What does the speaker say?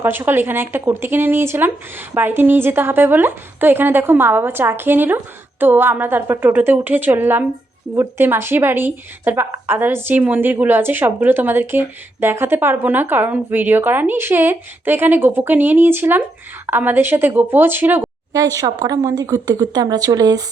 সকাল সকাল এখানে একটা কুর্তি কিনে নিয়েছিলাম, বাড়িতে নিয়ে যেতে হবে বলে। তো এখানে দেখো মা বাবা চা খেয়ে নিল। তো আমরা তারপর টোটোতে উঠে চললাম ঘুরতে মাসির বাড়ি। তারপর আদার্স যেই মন্দিরগুলো আছে সবগুলো তোমাদেরকে দেখাতে পারবো না, কারণ ভিডিও করা নিষেধ। তো এখানে গপুকে নিয়ে নিয়েছিলাম, আমাদের সাথে গপুও ছিল। গাইস, সব কটা মন্দির ঘুরতে ঘুরতে আমরা চলে এসেছি।